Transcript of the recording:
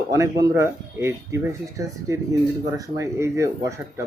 অনেক বন্ধুরা এই টিভিএস স্টার সিটির ইঞ্জিন করার সময় এই যে ওয়াশারটা